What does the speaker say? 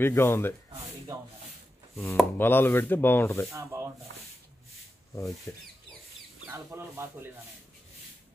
వీక్గా ఉంది. వీక్గా ఉంది. బలాలు పెడితే బాగుంటుంది. బాగుంటుంది. ఓకే. నాలుగు పొలాలు బాగా తోలేదన్న.